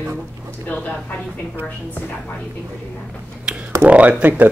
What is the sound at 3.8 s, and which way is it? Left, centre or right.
Speech, right.